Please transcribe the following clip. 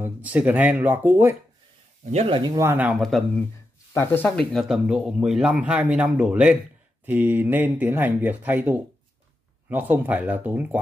Second hand, loa cũ ấy, nhất là những loa nào mà tầm ta cứ xác định là tầm độ 15 20 năm đổ lên thì nên tiến hành việc thay tụ. Nó không phải là tốn quá.